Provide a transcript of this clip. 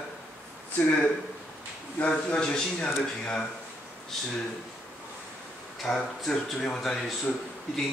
这个要求心灵上的平安，是他这篇文章里说一定。